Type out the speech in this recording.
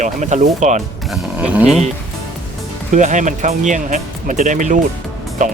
ดี๋ยวให้มันทะลุก่อนหนึ่งที เพื่อให้มันเข้าเงี้ยงฮะ มันจะได้ไม่รูด